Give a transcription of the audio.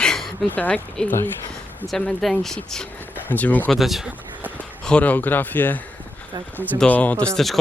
Tak, i będziemy dęsić. Będziemy układać choreografię Tak, będziemy do.